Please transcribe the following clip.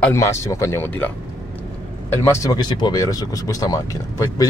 Al massimo quando andiamo di là. È il massimo che si può avere su questa macchina. Poi